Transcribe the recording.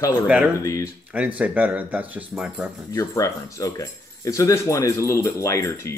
Color of both of these. I didn't say better. That's just my preference. Your preference, okay. And so this one is a little bit lighter to you.